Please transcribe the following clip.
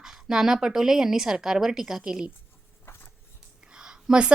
नाना पटोले यांनी सरकारवर टीका केली.